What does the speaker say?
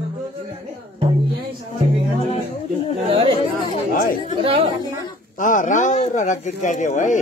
राउ र गीत गाइदेऊ है।